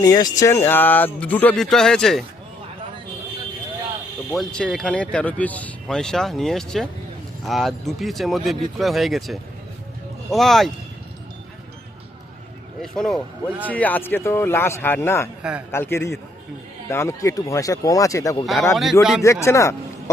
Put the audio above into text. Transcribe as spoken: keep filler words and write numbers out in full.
নিয়ে এসছেন, আর দুটো বিক্রয় হয়েছে। তো বলছে এখানে তেরো পিস ভয়সা নিয়ে এসছে আর দু পিস এর মধ্যে বিক্রয় হয়ে গেছে। ও ভাই, এ শোনো, বলছি আজকে তো লাস্ট হাট না? হ্যাঁ। কালকে ঈদ, দাম কি একটু ভয়সা কম আছে? দেখো যারা ভিডিওটি অনেক দাম দেখছে না।